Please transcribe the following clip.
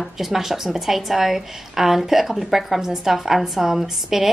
Just mashed up some potato and put a couple of breadcrumbs and stuff and some spinach.